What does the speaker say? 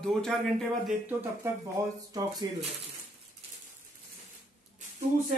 2-4 घंटे बाद देखते हो तब तक बहुत स्टॉक सेल हो जाती है। 2।